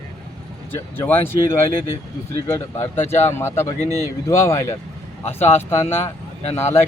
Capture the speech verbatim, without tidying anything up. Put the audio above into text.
ज जवान शहीद व्हायले, ते दुसरीकडं भारताच्या माता भगिनी विधवा व्हायल्यात. असं असताना या नालायक.